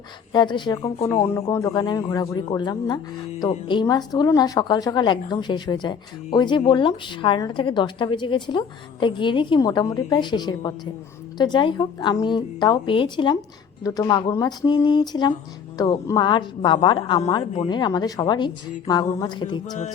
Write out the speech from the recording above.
তাই আজকে সেরকম কোনো অন্য কোনো দোকানে আমি ঘোরাঘুরি করলাম না। তো এই মাছগুলো না সকাল সকাল একদম শেষ হয়ে যায়। ওই যে বললাম 9:30 থেকে 10টা বেজে গেছিলো, তাই গিয়ে দেখি মোটামুটি প্রায় শেষের পথে। তো যাই হোক, আমি তাও পেয়েছিলাম, দুটো মাগুর মাছ নিয়ে নিয়েছিলাম। তো মার, বাবার, আমার, বোনের, আমাদের সবারই মাগুর মাছ খেতে ইচ্ছে হচ্ছে।